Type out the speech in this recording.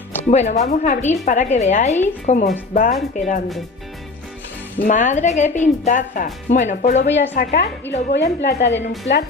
Bueno, vamos a abrir para que veáis cómo van quedando. ¡Madre, qué pintaza! Bueno, pues lo voy a sacar y lo voy a emplatar en un plato.